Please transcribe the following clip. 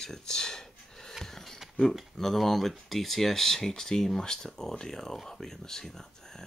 Ooh, another one with DTS HD Master Audio. Are we going to see that there?